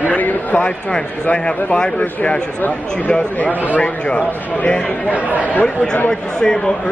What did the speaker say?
5 times, because I have 5 Earthcaches. She does a great job. And what would you like to say about